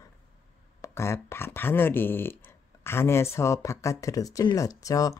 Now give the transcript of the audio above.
그러니까 바늘이 안에서 바깥으로 찔렀죠.